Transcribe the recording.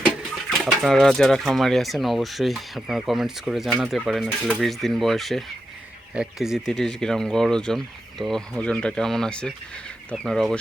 আপনারা যারা খামারি আছেন অবশ্যই আপনারা কমেন্টস করে জানাতে পারেন আসলে 20 দিন বয়সে 1 কেজি 30 গ্রাম গড় ওজন, তো ওজনটা কেমন আছে, তো আপনারা অবশ্যই।